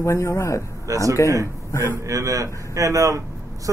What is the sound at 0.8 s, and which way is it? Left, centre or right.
A man's voice, right.